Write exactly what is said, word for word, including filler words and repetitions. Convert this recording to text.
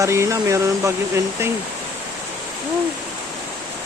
Arena, meron ng bagyong Enteng. Oh.